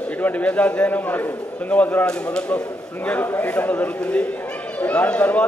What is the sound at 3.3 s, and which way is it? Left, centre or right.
A man's voice, left.